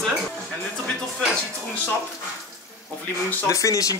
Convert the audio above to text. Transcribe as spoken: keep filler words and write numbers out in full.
En a little bit of uh, citroensap. Of limoensap. De finishing.